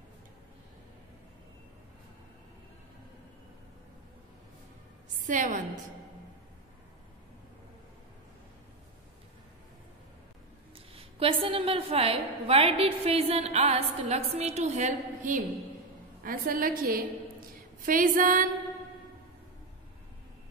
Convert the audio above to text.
Seventh. Question number 5. Why did Faizan ask Lakshmi to help him? Answer લખીએ. Faizan